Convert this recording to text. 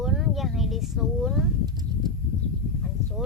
นย์อย่าให้ได้ศูนย์ อันศู